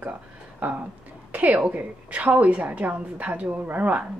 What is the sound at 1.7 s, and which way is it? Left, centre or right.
A woman's voice, right.